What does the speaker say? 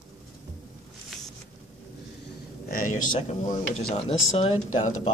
And your second one, which is on this side, down at the bottom.